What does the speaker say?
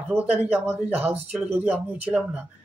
18 তারিখে আমাদের যে হাউস ছিল, যদি আমিও ছিলাম না।